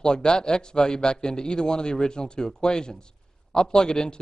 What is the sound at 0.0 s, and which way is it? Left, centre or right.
A man's voice, left.